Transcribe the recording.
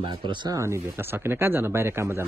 भएको रहेछ अनि भेट्न सकेन। कहाँ जानु? बाहिर काममा जानु।